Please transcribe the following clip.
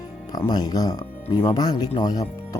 พระใหม่ก็มีมาบ้างเล็กน้อยครับ